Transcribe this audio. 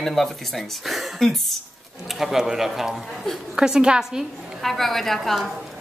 I'm in love with these things. HiBroadway.com. Kristen Caskey. HiBroadway.com.